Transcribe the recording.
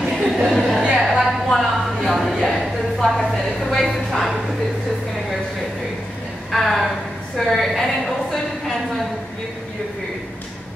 Yeah, like one after the other, yeah. It's like I said, it's a waste of time because it's just going to go straight through. And it also depends on your food.